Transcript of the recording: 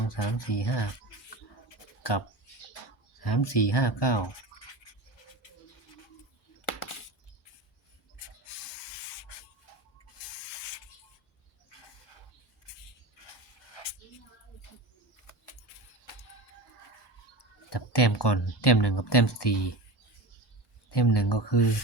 3 4 5 กับ 3 4 5 9 จับแต้มก่อน แต้ม 1 กับแต้ม 4 แต้ม 1 ก็คือ